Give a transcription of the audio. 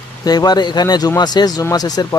তো এবার এখানে জুমা শেষ, জুমা শেষের পর।